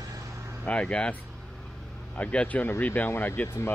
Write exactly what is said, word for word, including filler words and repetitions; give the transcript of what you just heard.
All right, guys. I got you on the rebound when I get some. Uh,